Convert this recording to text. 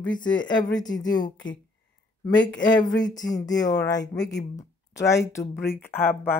Be say everything dey okay, make everything dey alright, make e try to bring her back.